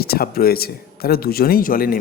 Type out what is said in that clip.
ছাপ রয়েছে। তারা দুজনেই জলে নেমে।